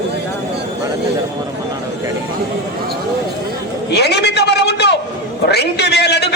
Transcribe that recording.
8వ రౌండ్ 2000 అడుగులు.